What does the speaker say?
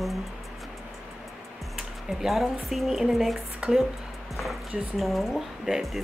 If y'all don't see me in the next clip, just know that this